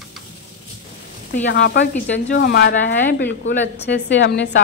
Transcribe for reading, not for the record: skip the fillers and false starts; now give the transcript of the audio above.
तो यहाँ पर किचन जो हमारा है बिल्कुल अच्छे से हमने साफ।